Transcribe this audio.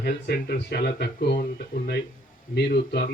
Health centres చాలా తక్కువ ఉన్నాయి. మీరు త్వరలో.